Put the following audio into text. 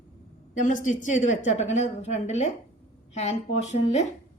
നമ്മൾ സ്റ്റിച്ച് ചെയ്ത് വെച്ചാട്ടോ. അങ്ങനെ ഫ്രണ്ടിൽ ഹാൻഡ് പോർഷനിൽ.